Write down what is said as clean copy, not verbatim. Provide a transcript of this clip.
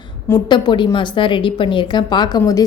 முட்டை பொடி மாஸ் தான் ரெடி பண்ணியிருக்கேன். பார்க்கும் போதே.